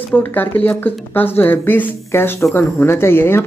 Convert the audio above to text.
Sport car के लिए आपके पास जो है 20 कैश टोकन होना चाहिए। यहाँ।